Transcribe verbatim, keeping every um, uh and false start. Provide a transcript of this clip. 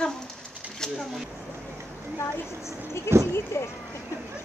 Tamam. Tamam. Ya ikisi, ikisi yeter.